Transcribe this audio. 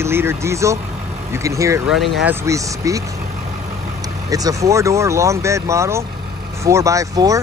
Liter diesel. You can hear it running as we speak. It's a four-door long bed model, 4x4.